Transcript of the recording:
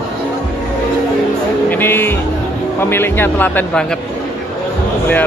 Ini pemiliknya telaten banget.